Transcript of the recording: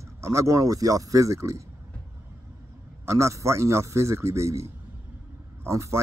I'm not going with y'all physically. I'm not fighting y'all physically, baby. I'm fighting.